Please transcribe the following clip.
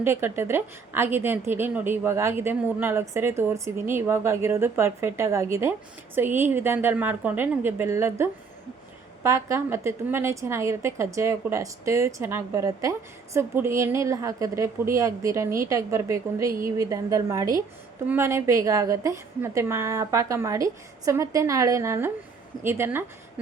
ಉಂಡೆ ಕಟ್ಟಿದ್ರೆ ಆಗಿದೆ ಅಂಥೇಳಿ. ನೋಡಿ, ಇವಾಗ ಆಗಿದೆ. 3-4 ಸರಿ ತೋರಿಸಿದ್ದೀನಿ. ಇವಾಗ ಆಗಿರೋದು ಪರ್ಫೆಕ್ಟಾಗಿ ಆಗಿದೆ. ಸೊ ಈ ವಿಧಾನದಲ್ಲಿ ಮಾಡಿಕೊಂಡ್ರೆ ನಮಗೆ ಬೆಲ್ಲದ್ದು ಪಾಕ ಮತ್ತು ತುಂಬಾ ಚೆನ್ನಾಗಿರುತ್ತೆ. ಕಜ್ಜಾಯ ಕೂಡ ಅಷ್ಟೇ ಚೆನ್ನಾಗಿ ಬರುತ್ತೆ. ಸೊ ಪುಡಿ ಎಣ್ಣೆಯಲ್ಲಿ ಹಾಕಿದ್ರೆ ಪುಡಿ ಆಗದಿರ ನೀಟಾಗಿ ಬರಬೇಕು ಅಂದರೆ ಈ ವಿಧಾನದಲ್ಲಿ ಮಾಡಿ, ತುಂಬಾ ಬೇಗ ಆಗುತ್ತೆ. ಮತ್ತು ಪಾಕ ಮಾಡಿ. ಸೊ ಮತ್ತು ನಾಳೆ ನಾನು ಇದನ್ನು.